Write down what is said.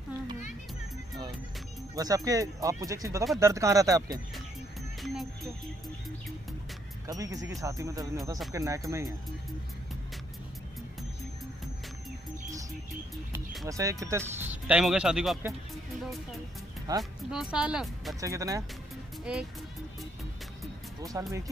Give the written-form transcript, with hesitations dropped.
वैसे आपके, आप मुझे एक चीज़ बताओ, दर्द कहाँ रहता है आपके? नेक पे। कभी किसी की छाती में दर्द नहीं होता, सबके नेक में ही है। वैसे कितने टाइम हो गया शादी को आपके? 2 साल। हाँ? 2 साल। बच्चे कितने हैं? एक। 2 साल में एक ही?